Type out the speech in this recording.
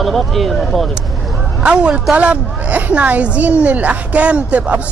طلبات إيه المطالب؟ أول طلب إحنا عايزين الأحكام تبقى.